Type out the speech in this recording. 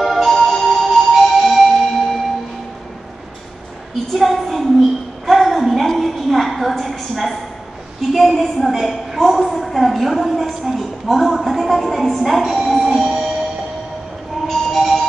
1番線に門真南行きが到着します。危険ですので、ホーム柵から身を乗り出したり、物を立てかけたりしないでください。